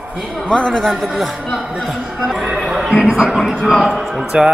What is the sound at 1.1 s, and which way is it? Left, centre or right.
Speech, centre.